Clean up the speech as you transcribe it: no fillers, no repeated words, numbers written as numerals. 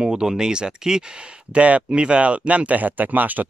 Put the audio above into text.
Módon nézett ki, de mivel nem tehettek mást a